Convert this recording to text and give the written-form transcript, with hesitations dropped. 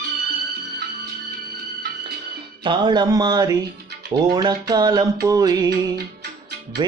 താളം മാറി ഓണക്കാലം പോയി.